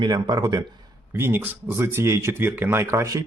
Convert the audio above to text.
мАч. Winix з цієї четвірки найкращий.